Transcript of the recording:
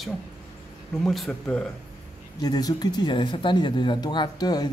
Le monde fait peur. Il y a des occultistes, il y a des satanistes, il y a des adorateurs.